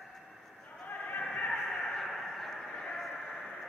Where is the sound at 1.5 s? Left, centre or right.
Centre.